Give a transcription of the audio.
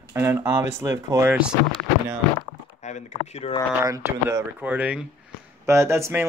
And then obviously, of course, you know, having the computer on, doing the recording. But that's mainly